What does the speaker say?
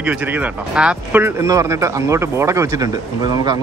വെച്ചിരിക്കുന്നത് കേട്ടോ. ആപ്പിൾ എന്ന് പറഞ്ഞിട്ട് അങ്ങോട്ട് ബോർഡൊക്കെ വെച്ചിട്ടുണ്ട്. അപ്പോൾ നമുക്ക്.